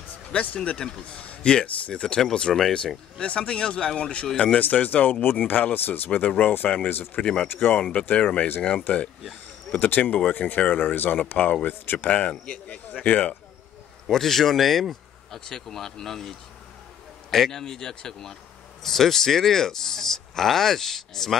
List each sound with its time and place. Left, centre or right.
0.3 s speech: left
1.2 s a sound: left
1.5 s speech: centre; by 7.1 s left
7.2 s speech: left
9.8 s speech: left
12.1 s speech: left
14.0 s speech: centre